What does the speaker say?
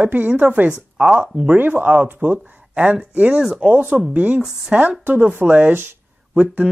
Ipinterface brief output, and it is also being sent to the flash with the